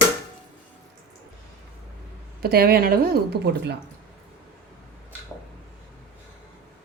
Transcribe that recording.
இப்போ தேவையான அளவு உப்பு போட்டுக்கலாம்.